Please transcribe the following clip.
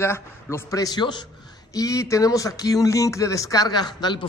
Los precios. Y tenemos aquí un link de descarga. Dale por